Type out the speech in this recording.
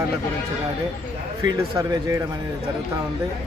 గురించి కానీ field survey చేయడం అనేది జరుగుతూ ఉంది.